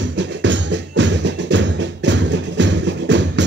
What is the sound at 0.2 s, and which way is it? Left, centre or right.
Music, right.